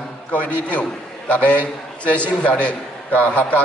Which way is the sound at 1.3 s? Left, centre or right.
Left.